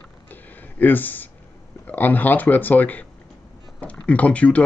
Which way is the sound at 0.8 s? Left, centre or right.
Left.